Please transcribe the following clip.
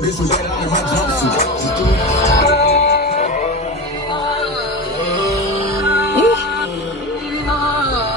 Bitch was that out of my jumpsuit.